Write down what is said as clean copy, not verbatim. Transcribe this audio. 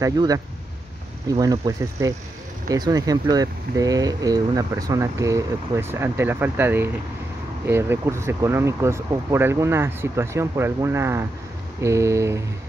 Ayuda. Y bueno, pues este es un ejemplo de una persona que, pues ante la falta de recursos económicos o por alguna situación, por alguna